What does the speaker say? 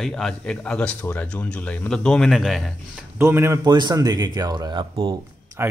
आज 1 अगस्त हो रहा है, जून जुलाई, मतलब 2 महीने गए हैं। 2 महीने में पोजीशन देखिए क्या हो रहा है, आपको।